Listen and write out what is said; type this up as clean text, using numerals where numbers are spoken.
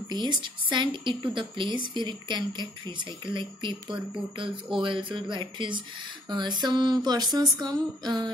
Waste, send it to the place where it can get recycled, like paper, bottles, oils or batteries. Some persons come.